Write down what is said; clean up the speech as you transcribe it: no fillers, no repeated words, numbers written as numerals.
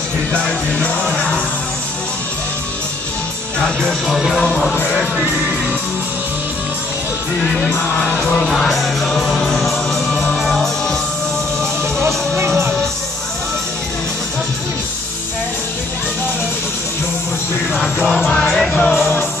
Κοιτάει την ώρα, κάποιος στον δρόμο τρέχει, είμαι ακόμα εδώ. Κι όμως είμαι ακόμα εδώ.